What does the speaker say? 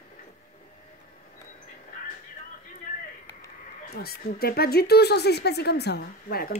Oh, ce n'était pas du tout censé se passer comme ça. Hein. Voilà, comme